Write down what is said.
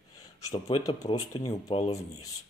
чтобы это просто не упало вниз.